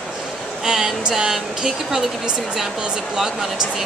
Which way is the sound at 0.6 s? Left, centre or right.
Centre.